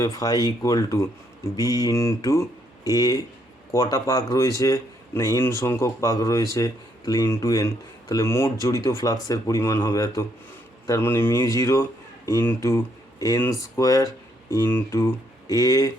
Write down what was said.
Phi equal to B into A। কটা পাক রয়েছে না এন সংখ্যক পাক রয়েছে, তাহলে ইন্টু এন। তাহলে মোট জড়িত ফ্লাক্সের পরিমাণ হবে এত। তার মানে mu zero into N square into A।